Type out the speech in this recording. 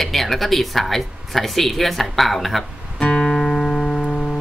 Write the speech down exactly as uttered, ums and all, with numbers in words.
เนี่ยแล้วก็ดีดสายสายสี่ที่เป็นสายเปล่านะครับ